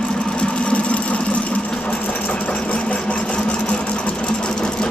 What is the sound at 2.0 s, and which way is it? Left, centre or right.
Engine, left.